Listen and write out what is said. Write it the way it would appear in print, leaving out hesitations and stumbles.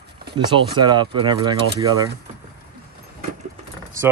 This whole setup and everything all together.